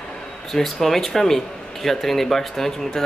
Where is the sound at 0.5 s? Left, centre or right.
Centre.